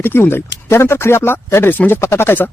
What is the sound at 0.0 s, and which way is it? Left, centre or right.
Speech, left.